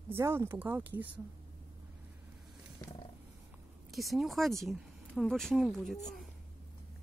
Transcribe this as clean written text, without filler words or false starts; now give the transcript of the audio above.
Взял и напугал кису. Киса, не уходи, он больше не будет.